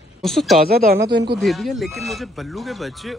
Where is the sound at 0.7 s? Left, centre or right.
Right.